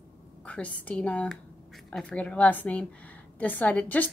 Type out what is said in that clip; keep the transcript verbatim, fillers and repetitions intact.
Christina, I forget her last name, decided just